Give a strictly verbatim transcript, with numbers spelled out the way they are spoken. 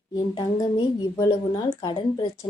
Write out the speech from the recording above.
என் தங்கமே, இவ்வளவு நாள் கடன் பிரச்சனை.